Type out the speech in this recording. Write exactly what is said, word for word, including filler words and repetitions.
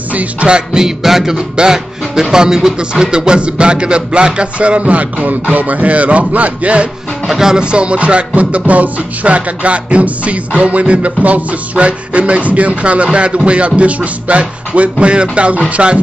C's track me back of the back. They find me with the Smith and Wesson back of the black. I said I'm not gonna blow my head off, not yet. I got a summer track with the Bosa track. I got M Cs going in the closest track. It makes M kinda mad the way I disrespect. With laying a thousand tracks.